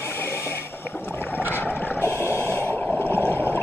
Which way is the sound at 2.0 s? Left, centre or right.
Left.